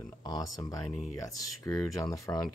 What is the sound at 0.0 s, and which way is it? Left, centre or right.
Speech, centre.